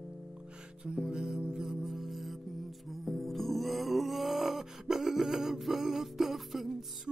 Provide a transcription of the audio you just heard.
Zum Leben für mein Lebensmut. Mein Leben verläuft auf Entzug.